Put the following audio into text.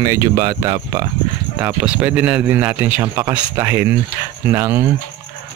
Medyo bata pa. Tapos pwede na din natin siyang pakastahin ng